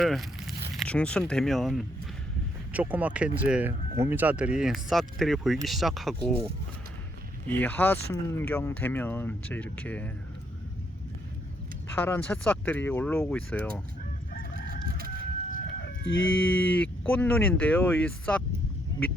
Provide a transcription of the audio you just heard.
중순 되면 조그맣게 이제 오미자들이 싹들이 보이기 시작하고, 이 하순경 되면 이제 이렇게 파란 새싹들이 올라오고 있어요. 이 꽃눈인데요. 이 싹 밑.